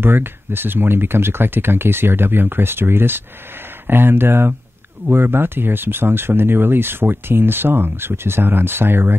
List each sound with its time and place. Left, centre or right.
0.0 s speech: right